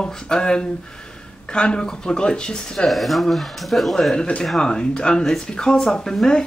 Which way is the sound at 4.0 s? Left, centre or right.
Centre.